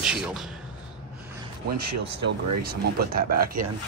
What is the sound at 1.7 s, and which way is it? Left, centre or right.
Speech, right.